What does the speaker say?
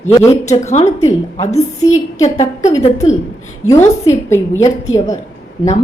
ஏற்ற காலத்தில் அதிசயிக்கத்தக்க விதத்தில் யோசேப்பை உயர்த்தியவர்.